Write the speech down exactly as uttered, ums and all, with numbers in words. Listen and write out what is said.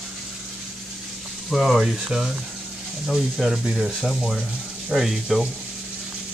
Where are you, son? I know you gotta be there somewhere. There you go.